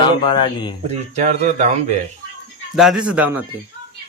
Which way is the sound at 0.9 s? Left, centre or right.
Right.